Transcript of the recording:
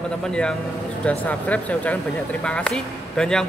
Teman-teman yang sudah subscribe, saya ucapkan banyak terima kasih. Dan yang